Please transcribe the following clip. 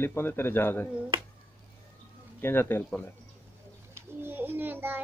پوندے تیرے جہاز اچ؟ کینجھا تیل پوندے؟ انہیں دا۔